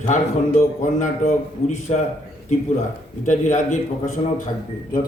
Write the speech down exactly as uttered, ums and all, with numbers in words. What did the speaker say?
ঝাড়খণ্ড, কর্ণাটক, উড়িষ্যা, ত্রিপুরা ইত্যাদি রাজ্যের প্রকাশনাও থাকবে। যথা।